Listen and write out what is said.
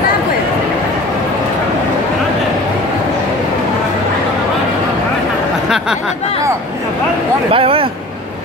Vaya, vaya.